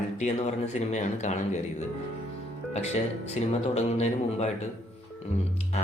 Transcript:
Anti എന്ന് പറഞ്ഞ സിനിമയാണ് കാണാൻ കയറിയത്. പക്ഷേ സിനിമ തുടങ്ങുന്നതിന് മുമ്പായിട്ട്.